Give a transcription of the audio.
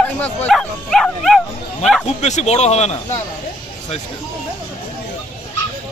2.5 মাস বয়স। মানে খুব বেশি বড় হবে না। না না। সাইজটা।